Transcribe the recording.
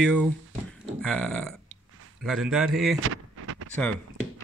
Lad and Dad here. So,